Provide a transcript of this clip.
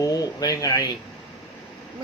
ได้ไง